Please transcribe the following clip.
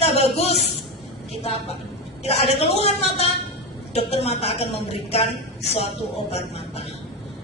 Bagus, kita ada keluhan mata, dokter mata akan memberikan suatu obat mata.